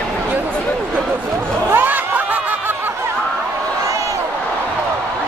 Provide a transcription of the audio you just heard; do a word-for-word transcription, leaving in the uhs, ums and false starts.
(no speech)